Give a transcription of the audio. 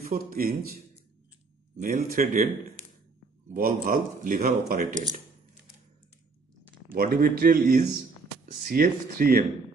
4th inch male threaded ball valve lever operated. Body material is CF3M.